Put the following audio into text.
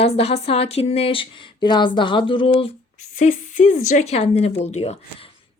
Daha sakinleş, biraz daha durul, sessizce kendini bul diyor.